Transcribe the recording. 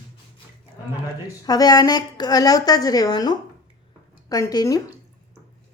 અંદર ના જઈશ. હવે આને હલાવતા જ રહેવાનું કન્ટિન્યુ.